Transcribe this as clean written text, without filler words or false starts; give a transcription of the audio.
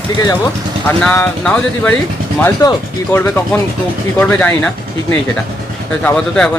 দিকে যাবো, আর নাও যেতে পারি, মাল তো কী করবে কখন কী করবে জানি না, ঠিক নেই সেটা। তাই আপাতত এখন।